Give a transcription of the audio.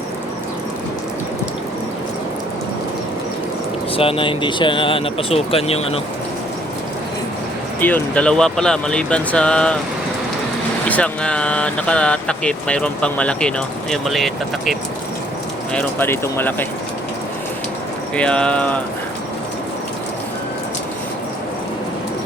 Sana hindi siya napasukan yung ano. Yun, dalawa pala maliban sa isang nakatakip, mayroon pang malaki, no? Ayun, maliit na takip. Mayroon pa ditong malaki. Kaya.